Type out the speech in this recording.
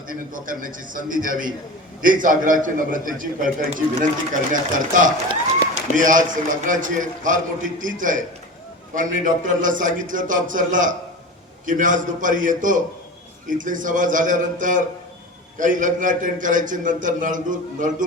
प्रतिनिधित्व करण्याची संधी द्यावी, हीच आग्रहाची, नम्रतेची, कळकळीची विनंती करण्याकरता मी आज लग्नाची फार मोठी तीथ आहे, पण मी डॉक्टरला सांगितलं होतं, अफसरला, की मी आज दुपारी येतो. इथली सभा झाल्यानंतर काही लग्न अटेंड करायचे, नंतर नळदूर.